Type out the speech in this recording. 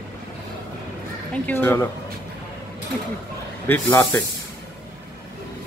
Thank you. चलो, big latte.